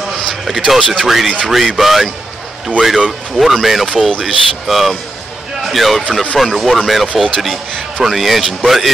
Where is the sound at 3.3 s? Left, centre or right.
Centre.